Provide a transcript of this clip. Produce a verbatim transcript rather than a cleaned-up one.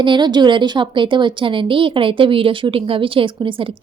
నేను జ్యువెలరీ షాప్కి అయితే వచ్చానండి. ఇక్కడైతే వీడియో షూటింగ్ అవి చేసుకునేసరికి.